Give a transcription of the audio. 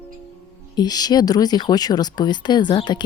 І ще, друзі, хочу розповісти за такий.